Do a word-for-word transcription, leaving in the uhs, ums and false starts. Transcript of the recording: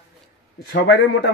সবাই মোটামুটি।